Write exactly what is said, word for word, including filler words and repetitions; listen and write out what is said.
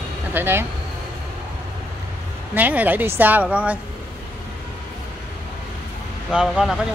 Em thể nén. Nén này đẩy đi xa bà con ơi. Rồi bà con nào có nhu